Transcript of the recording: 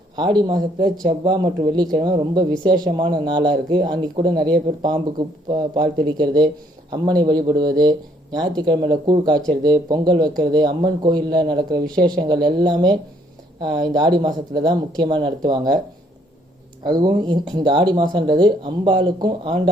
ஆடி மாதத்தில் செவ்வாய் மற்றும் வெள்ளிக்கிழமை ரொம்ப விசேஷமான நாளாக இருக்குது. அன்றைக்கி கூட நிறைய பேர் பாம்புக்கு பால் தெளிக்கிறது, அம்மனை வழிபடுவது, ஞாயிற்றுக்கிழமையில கூழ் காய்ச்சறது, பொங்கல் வைக்கிறது, அம்மன் கோயிலில் நடக்கிற விசேஷங்கள் எல்லாமே இந்த ஆடி மாதத்தில் தான் முக்கியமாக நடத்துவாங்க. அதுவும் இந்த ஆடி மாதன்றது அம்பாளுக்கும்.